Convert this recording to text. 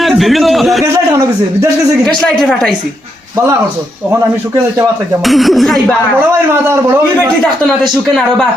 Gas light আনো গেছে, বিদেশ গেছে কি? গ্যাস লাইটে ফাটাইছি। বালা করছো, তখন আমি সুখে যাইতে ভাত খাইতাম। খাইবা। আর বড় ভাইর মাথা আর বড় ই বেটি থাকতো না, তে সুখে না আরো ভাত।